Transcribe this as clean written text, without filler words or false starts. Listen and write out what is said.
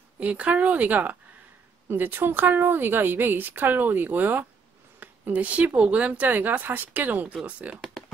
이 칼로리가 이제 총 칼로리가 220칼로리고요. 이제 15g짜리가 40개 정도 들었어요.